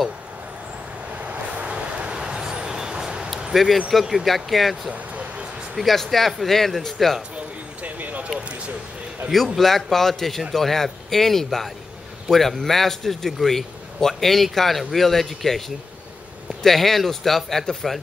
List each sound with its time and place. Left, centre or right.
1.2 s vehicle: right
3.5 s a man's voice: centre
4.9 s vehicle: right
5.8 s a man's voice: centre
7.8 s a sound: right
8.4 s speech: right
9.6 s a man's voice: centre
16.6 s a man's voice: centre